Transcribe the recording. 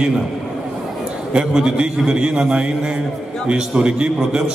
Έχουμε την τύχη η Βεργίνα να είναι η ιστορική πρωτεύουσα.